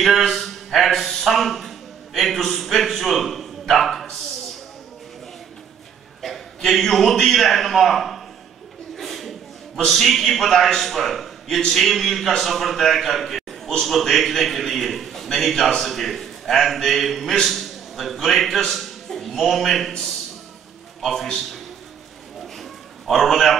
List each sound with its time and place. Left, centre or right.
0.3 s speech: centre
6.2 s a man's voice: centre
8.9 s a sound: centre
9.8 s a man's voice: centre
21.0 s a man's voice: centre
22.6 s a sound: centre